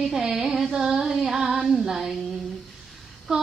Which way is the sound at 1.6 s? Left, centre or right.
Centre.